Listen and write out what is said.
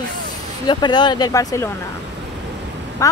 Los perdedores del Barcelona.